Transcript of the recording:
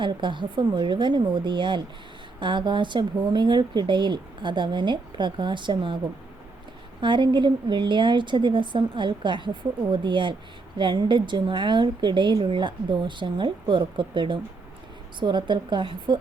അൽ കഹ്ഫ് മുഴുവനും ഓതിയാൽ ആകാശഭൂമികൾക്കിടയിൽ അതവന് പ്രകാശമാകും. ആരെങ്കിലും വെള്ളിയാഴ്ച ദിവസം അൽ കഹ്ഫ് ഓതിയാൽ രണ്ട് ജുമുഅകൾക്കിടയിലുള്ള ദോഷങ്ങൾ പൊറുക്കപ്പെടും. സൂറത്തുൽ കഹ്ഫ്.